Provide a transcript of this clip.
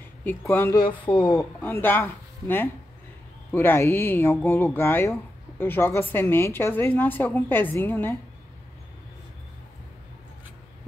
E quando eu for andar, né, por aí, em algum lugar, eu jogo a semente e às vezes nasce algum pezinho, né?